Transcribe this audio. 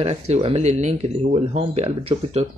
Directly واعمل لي ال link اللي هو ال home بقلب Jupyter.